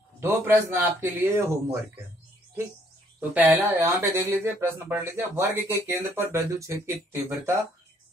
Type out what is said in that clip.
दो प्रश्न आपके लिए होमवर्क है, ठीक। तो पहला यहाँ पे देख लीजिए, प्रश्न पढ़ लीजिए। वर्ग के केंद्र पर विद्युत क्षेत्र की तीव्रता।